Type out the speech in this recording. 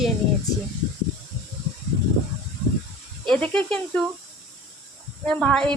নিয়েছি। এদিকে কিন্তু ভাই।